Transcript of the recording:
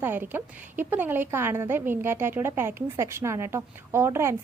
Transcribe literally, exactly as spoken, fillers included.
ആയിരിക്കും. ഇപ്പോൾ നിങ്ങൾ ഈ കാണുന്നത് വിൻഗ ടാറ്റൂടെ പാക്കിംഗ് സെക്ഷനാണ് കേട്ടോ. ഓർഡർ.